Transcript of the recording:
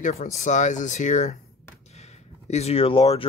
Different sizes here. These are your larger